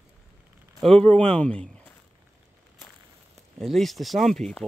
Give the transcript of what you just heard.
Overwhelming. At least to some people.